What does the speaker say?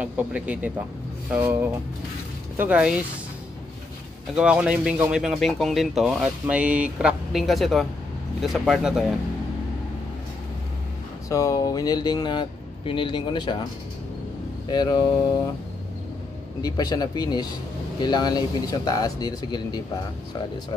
Nag-fabricate nito. So ito guys, nagawa ko na yung bengkong. May mga bengkong din to at may crack din kasi to dito sa part na to, yan. So winilding ko na siya, pero hindi pa siya na finish. Kailangan lang i-finish yung taas dito sa gilid, hindi pa, saka dito sa